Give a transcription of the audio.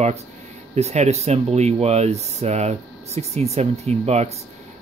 This head assembly was 16, 17 bucks.